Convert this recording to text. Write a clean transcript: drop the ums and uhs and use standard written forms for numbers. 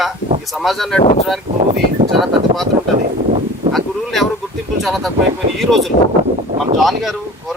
ఈ సమాజాన్ని నడిపించడానికి గురువుది చాలా పెద్ద పాత్ర ఉంటుంది. ఆ గురువుల్ని ఎవరు గుర్తింపులు చాలా తక్కువైపోయినాయి ఈ రోజుల్లో. మన జాన్ గారు.